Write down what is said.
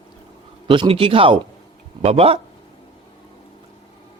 রোশনি কি খাও বাবা?